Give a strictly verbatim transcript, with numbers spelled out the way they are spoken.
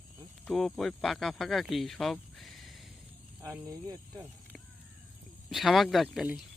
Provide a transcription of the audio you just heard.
টোপ ওই পাকা ফাঁকা কি সব। আর নেই একটা। শামাক দাগ তালি।